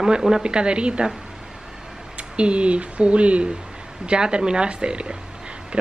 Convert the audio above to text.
Una picaderita y full ya terminar la serie.